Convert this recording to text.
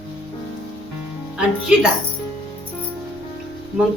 आणि शिजा. मग.